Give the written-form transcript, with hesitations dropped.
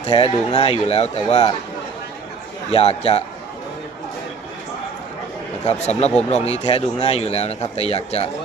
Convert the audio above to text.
แท้ดูง่ายอยู่แล้ว แต่ว่า อยากจะนะครับสำหรับผมดอกนี้แท้ดูง่ายอยู่แล้วนะครับ แต่อยากจะ